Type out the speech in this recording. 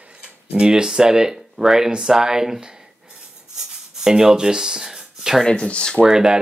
And you just set it right inside, and you'll just turn it to square that